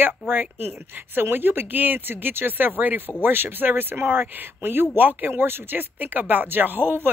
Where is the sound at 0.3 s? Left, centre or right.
Right.